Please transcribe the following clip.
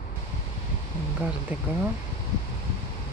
Гардегра.